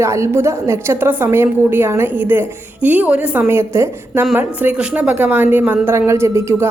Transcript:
അത്ഭുത നക്ഷത്ര സമയം കൂടിയാണ് ഇത്. ഈ ഒരു സമയത്ത് നമ്മൾ ശ്രീകൃഷ്ണ ഭഗവാന്റെ മന്ത്രങ്ങൾ ജപിക്കുക.